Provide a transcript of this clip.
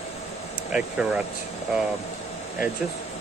Accurate edges.